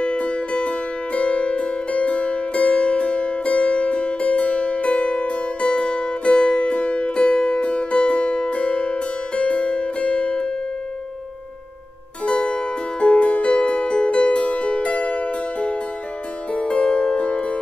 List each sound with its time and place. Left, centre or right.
0.0 s music: left
12.3 s music: left